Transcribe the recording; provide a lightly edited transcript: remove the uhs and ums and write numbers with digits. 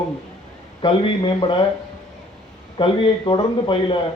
கல்வி மேம்பட, கல்வியை தொடர்ந்து பயில.